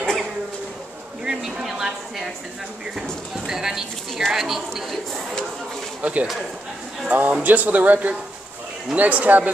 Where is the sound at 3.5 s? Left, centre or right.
Centre.